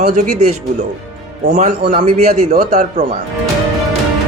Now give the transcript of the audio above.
সহযোগী দেশগুলো। ওমান ও নামিবিয়া দিল তার প্রমাণ।